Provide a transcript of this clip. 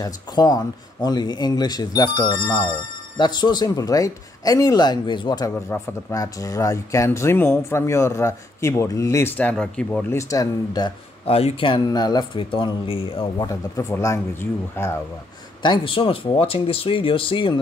Has gone, only English is left over now. That's so simple, right? Any language, whatever for that matter, you can remove from your keyboard list, Android keyboard list, and you can left with only what are the preferred language you have. Thank you so much for watching this video. See you in the